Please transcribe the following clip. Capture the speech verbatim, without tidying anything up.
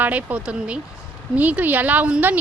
పాడైపోతుంది. మీకు ఎలా ఉందో.